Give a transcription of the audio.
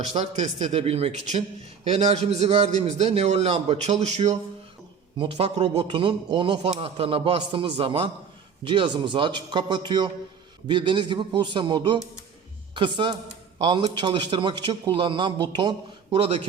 Arkadaşlar, test edebilmek için enerjimizi verdiğimizde neon lamba çalışıyor. Mutfak robotunun on off anahtarına bastığımız zaman cihazımızı açıp kapatıyor. Bildiğiniz gibi pulse modu kısa anlık çalıştırmak için kullanılan buton. Buradaki